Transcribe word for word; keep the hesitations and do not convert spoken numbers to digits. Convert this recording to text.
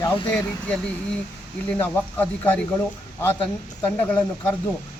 ಯಾವುದೇ ರೀತಿಯಲ್ಲಿ ಈ ಇಲ್ಲಿನ ವಕ್ಫ್ ಅಧಿಕಾರಿಗಳು ಆ ತನ್ ತಂಡಗಳನ್ನು ಕರೆದು.